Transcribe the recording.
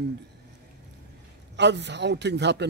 As how things happen.